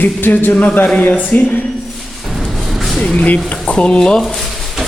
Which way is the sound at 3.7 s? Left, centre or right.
Left.